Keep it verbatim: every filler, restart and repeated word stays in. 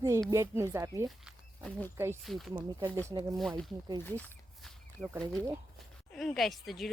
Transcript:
નહીં, bad news આપીએ અને કહીશું તો મમ્મી કરી દેશે ને કે હું આવી કહી દઈશ. ચલો, કરી દઈએ ગાઈસ. તો જીરું.